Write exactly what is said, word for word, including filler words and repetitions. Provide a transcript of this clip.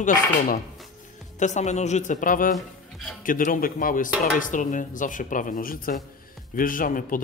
Druga strona. Te same nożyce prawe. Kiedy rąbek mały jest z prawej strony, zawsze prawe nożyce. Wjeżdżamy pod